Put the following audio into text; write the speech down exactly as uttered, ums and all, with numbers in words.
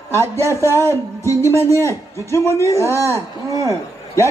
ಅಡ್ಡಸ ಜಿಂಜಿ ಮನಿ. ಜುಜ್ಜಿ ಮನಿ. ಹಾ. ಹ್ಮ್.